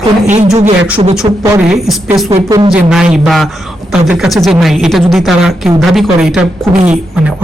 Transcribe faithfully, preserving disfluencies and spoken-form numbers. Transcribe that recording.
এখন এই যুগে একশো বছর পরে স্পেস ওয়েপন যে নাই বা তাদের কাছে যে নাই, এটা যদি তারা কেউ দাবি করে, এটা খুবই মানে।